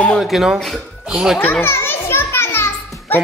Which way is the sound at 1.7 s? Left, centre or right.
Left.